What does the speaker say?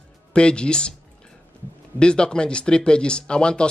pages. This document is 3 pages. I want us